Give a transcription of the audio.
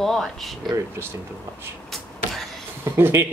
Watch. Very interesting to watch.